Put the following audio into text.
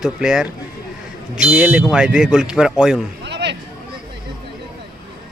Player Jewel এবং আরেকদিকে goalkeeper Ayan.